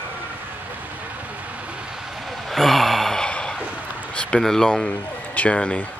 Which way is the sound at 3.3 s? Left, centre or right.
Centre.